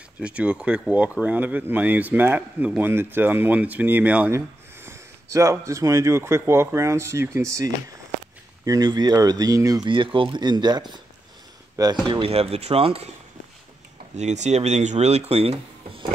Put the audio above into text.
Just do a quick walk around of it. My name's Matt, I'm the one that's been emailing you. So, just want to do a quick walk around so you can see your new or the new vehicle in depth. Back here we have the trunk. As you can see, everything's really clean.